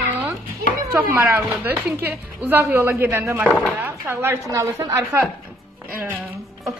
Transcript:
Çox maraqlıdır. Çünki uzaq yola gedəndə maşında uşaqlar üçün alırsan, arxa.